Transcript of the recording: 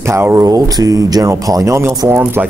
Power rule to general polynomial forms by